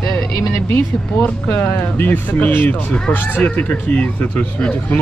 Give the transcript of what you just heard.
Именно beef и pork. Beef, meat, паштеты какие-то, то есть у них.